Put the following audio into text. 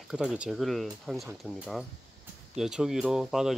깨끗하게 제거를 한 상태입니다. 예초기로 바닥에.